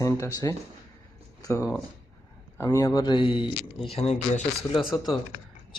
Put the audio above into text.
Saint আসে। তো আমি আবার এখানে গ্যাসের চুলা আছে তো।